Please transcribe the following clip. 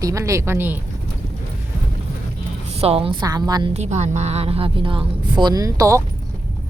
ติมันเละกว่านี้2-3 วันที่ผ่านมานะคะ พี่น้องฝนตก